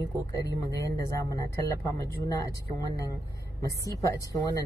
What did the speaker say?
Yi ƙoƙari mu ga yadda za mu na tallafa ma juna a cikin wannan masifa, a cikin wannan.